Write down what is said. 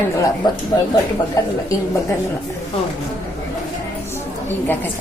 ಬಗ್ಗಂಗಿಲ್ಲ, ಹಿಂಗೆ ಬಗ್ಗಂಗಿಲ್ಲ, ಹಿಂಗೆ ಆಕೈತೆ.